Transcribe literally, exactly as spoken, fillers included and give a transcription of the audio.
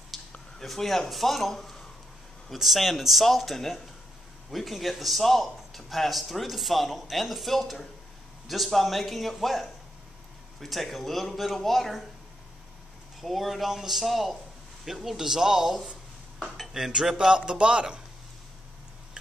If we have a funnel with sand and salt in it, we can get the salt to pass through the funnel and the filter just by making it wet. If we take a little bit of water, pour it on the salt, it will dissolve and drip out the bottom.